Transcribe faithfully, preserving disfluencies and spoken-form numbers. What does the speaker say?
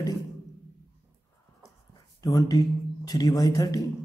Twenty three by thirty.